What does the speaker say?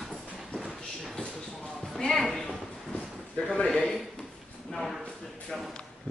Man. They're coming to get you? No, we're just going.